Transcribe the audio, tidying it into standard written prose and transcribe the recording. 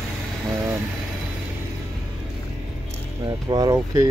Maar het waren oké.